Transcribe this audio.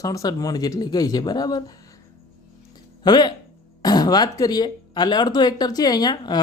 67 મણ જેટલી ગઈ છે, બરાબર. હવે વાત કરીએ, એટલે અડધો હેક્ટર છે અહીંયા.